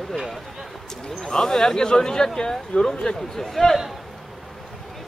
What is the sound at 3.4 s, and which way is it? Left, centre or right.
Speech, centre.